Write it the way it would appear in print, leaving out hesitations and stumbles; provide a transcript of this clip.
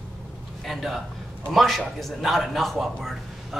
And Omaxak is not a Nahuatl word.